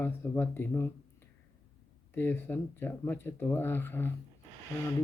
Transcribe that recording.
vāsavassino, tesañca majjhato āgā hārito